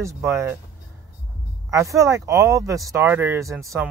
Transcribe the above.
But I feel like all the starters in some